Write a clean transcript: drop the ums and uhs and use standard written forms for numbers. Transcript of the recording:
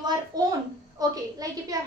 Your own, okay, like if you are